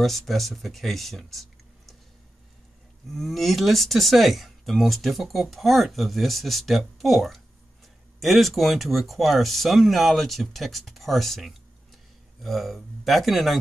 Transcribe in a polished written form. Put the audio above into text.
Specifications. Needless to say, the most difficult part of this is step 4. It is going to require some knowledge of text parsing. Back in the